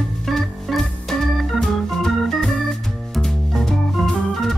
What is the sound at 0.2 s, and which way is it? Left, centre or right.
Organ, centre.